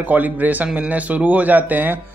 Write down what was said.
Collaboration मिलने शुरू हो जाते हैं।